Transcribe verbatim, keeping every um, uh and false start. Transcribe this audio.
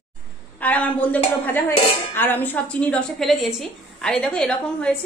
আর আমার বোঁদেগুলো ভাজা হয়ে গেছে, আর আমি সব চিনি রসে ফেলে দিয়েছি। আর এই দেখো এরকম হয়েছে।